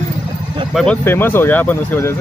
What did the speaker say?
भाई बहुत फेमस हो गया अपन उसकी वजह से।